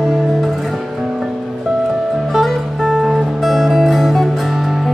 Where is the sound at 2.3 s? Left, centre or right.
Centre.